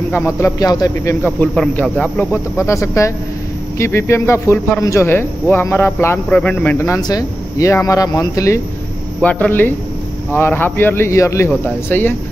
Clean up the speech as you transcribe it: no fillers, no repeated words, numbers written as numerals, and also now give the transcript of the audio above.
का मतलब क्या होता है, पीपीएम का फुल फॉर्म क्या होता है। आप लोग बता सकता है कि पीपीएम का फुल फॉर्म जो है वो हमारा plan prevent maintenance है। ये हमारा मंथली, क्वार्टरली और half yearly, yearly होता है, सही है।